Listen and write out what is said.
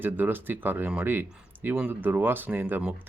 ದುರಸ್ತಿ ಕಾರ್ಯ ಮಾಡಿ ಈ ಒಂದು ದುರ್ವಾಸನೆಯಿಂದ ಮುಕ್ತಿ.